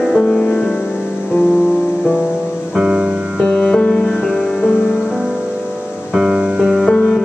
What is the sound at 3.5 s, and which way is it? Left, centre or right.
Music, centre.